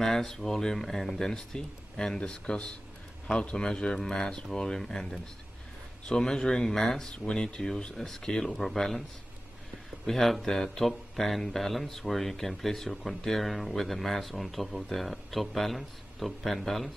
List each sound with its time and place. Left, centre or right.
0.0 s speech: centre
8.5 s speech: centre
10.0 s speech: centre
10.4 s speech: centre